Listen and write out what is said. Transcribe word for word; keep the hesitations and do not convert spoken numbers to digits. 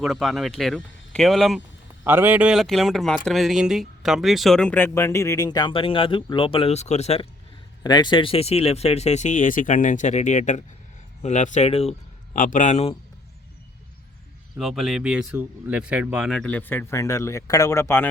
కూడా పాన పెట్టలేరు. కేవలం అరవై ఏడు వేల కిలోమీటర్ మాత్రమే తిరిగింది. Complete showroom track బండి, రీడింగ్ ట్యాంపరింగ్ కాదు. లోపల చూసుకోరు sir. Right side A C, left side A C, A C condenser, radiator, left side apron, లోపల A B S, left side bonnet, left side ఫెండర్లు ఎక్కడ కూడా పాన.